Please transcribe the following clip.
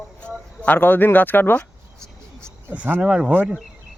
আর কতদিন গাছ কাটবা? শনিবার ভোর।